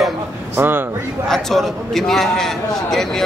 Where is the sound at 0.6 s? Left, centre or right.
Right.